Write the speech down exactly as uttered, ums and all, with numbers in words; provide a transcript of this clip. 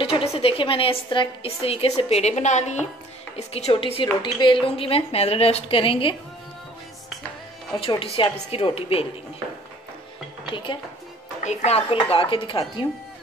छोटे से देखिए मैंने इस तरह इस तरीके से पेड़े बना लिए। इसकी छोटी सी रोटी बेल लूँगी मैं, मैदा डस्ट करेंगे और छोटी सी आप इसकी रोटी बेल लेंगे, ठीक है। एक मैं आपको लगा के दिखाती हूँ।